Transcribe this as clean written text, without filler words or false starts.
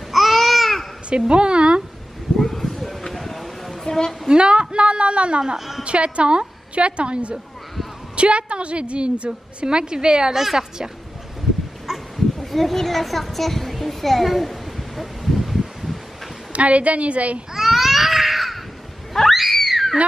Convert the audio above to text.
C'est bon, hein? C'est bon. Non, non, non, non, non, non. Tu attends, Enzo. Tu attends, j'ai dit, Enzo. C'est moi qui vais la sortir. Je vais la sortir tout seul. Allez, donne Isaïe.